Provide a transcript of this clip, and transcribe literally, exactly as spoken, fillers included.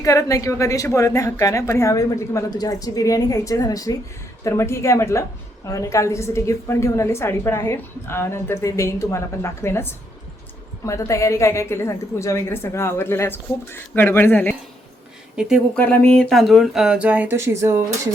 करत नाही किंवा कधी अशी बोलत नाही हक्काने, पण ह्यावेळी म्हटलं की मला तुझ्या हातची बिर्याणी खायची आहे धनश्री, तर मग ठीक आहे म्हटलं. आणि काल तिच्यासाठी गिफ्ट पण घेऊन आली, साडी पण आहे. अं, नंतर ते देईन तुम्हाला पण दाखवेनच. मग आता तयारी काय काय केली सांगते. पूजा वगैरे सगळं आवरलेलं आहे. आज खूप गडबड झाले. इथे कुकरला मी तांदूळ अ, जो आहे तो शिजव शिजव.